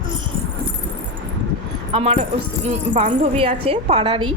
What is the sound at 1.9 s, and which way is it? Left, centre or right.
A woman's voice, right.